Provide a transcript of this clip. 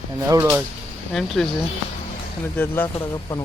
અને આવડો એન્ટ્રી છે અને ત્યાં લાકડા કાપવાનું.